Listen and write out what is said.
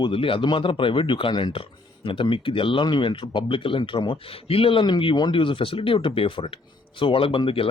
ಅದು ಮಾತ್ರ private, you can enter. ಮತ್ತು ಮಿಕ್ಕಿದ ಎಲ್ಲ ನೀವು ಎಂಟ್ರ್, ಪಬ್ಲಿಕಲ್ಲಿ ಎಂಟ್ರ್. ಇಲ್ಲೆಲ್ಲ ನಿಮ್ಗೆ you want use facility, you to pay for it. So ಒಳಗೆ ಬಂದಕ್ಕೆಲ್ಲ.